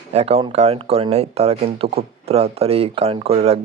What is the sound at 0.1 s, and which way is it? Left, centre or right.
Speech, right.